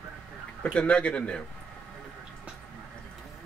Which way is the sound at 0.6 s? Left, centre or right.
Centre.